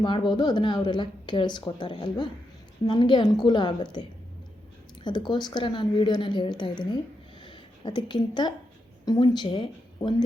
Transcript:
ಮಾಡ್ಬೋದು, ಅದನ್ನು ಅವರೆಲ್ಲ ಕೇಳಿಸ್ಕೊತಾರೆ ಅಲ್ವಾ, ನನಗೆ ಅನುಕೂಲ ಆಗುತ್ತೆ. ಅದಕ್ಕೋಸ್ಕರ ನಾನು ವೀಡಿಯೋನಲ್ಲಿ ಹೇಳ್ತಾಯಿದ್ದೀನಿ. ಅದಕ್ಕಿಂತ ಮುಂಚೆ ಒಂದು.